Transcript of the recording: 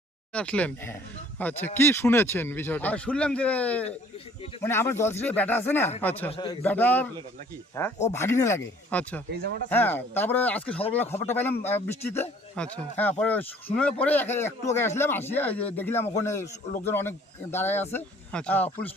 আসলেন? আচ্ছা, কি শুনেছেন বিষয়টা? আর শুনলাম যে মানে আমার জলশ্রী বেটা আছে না, আচ্ছা। বেটার ও ভাগিনে লাগে। আচ্ছা। হ্যাঁ, তারপরে আজকে সকালবেলা খবরটা পাইলাম বৃষ্টিতে। আচ্ছা। হ্যাঁ, পরে শোনার পরে একটু আগে আসলাম, আসিয়া এই যে দেখলাম ওখানে লোকজন অনেক দাঁড়ায় আছে। আচ্ছা। পুলিশ।